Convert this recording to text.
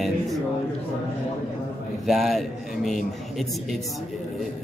And that, I mean, it's.